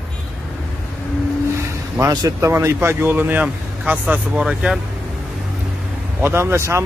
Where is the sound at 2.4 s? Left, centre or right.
Right; by 4.4 s centre.